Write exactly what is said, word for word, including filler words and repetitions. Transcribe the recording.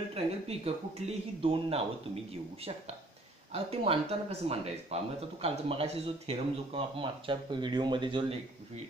Triangle P Q, कुठलीही दोन नावं तुम्ही घेऊ शकता. आता ते मांडताना कसं मांडायचं पहा. मग आता तो कालचा मगाशी जो थेरम जो आपण मागच्या व्हिडिओमध्ये जो लेख.